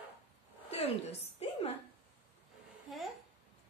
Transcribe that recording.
Dümdüz, değil mi? He?